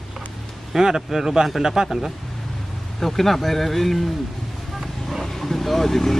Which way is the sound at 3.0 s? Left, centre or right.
Centre.